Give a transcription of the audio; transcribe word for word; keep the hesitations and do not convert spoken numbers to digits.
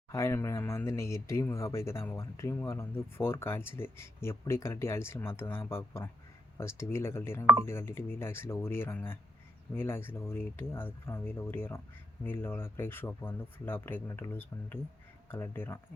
Hi நம்ம நம்ம வந்து இன்றைக்கி ட்ரீம் யுகா பைக்கை தான் போகிறோம். ட்ரீம் யுகாவில் வந்து ஃபோர்க் ஆயில்சில் எப்படி கழட்டி ஆயில்சில் மாற்ற தான் பார்க்க போகிறோம். ஃபஸ்ட்டு வீலை கழட்டிடுறோம். வீலை கழட்டிட்டு வீல் ஆக்சில் உரியிறோங்க. வீல் ஆக்சில் உருவிட்டு அதுக்கப்புறம் வீலை உரியிறோம். வீலில் உள்ள பிரேக் ஷூப்பை வந்து ஃபுல்லாக பிரேக் நட்டை லூஸ் பண்ணிட்டு கழட்டிடுறோம்.